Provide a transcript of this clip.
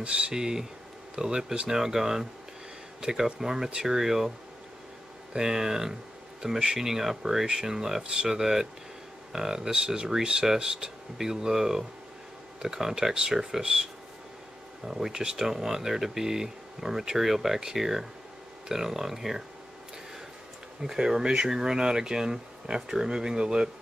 See, the lip is now gone. Take off more material than the machining operation left so that this is recessed below the contact surface. We just don't want there to be more material back here than along here. Okay, we're measuring runout again after removing the lip.